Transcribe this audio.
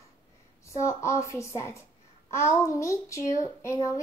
So off he said, "I'll meet you in a week."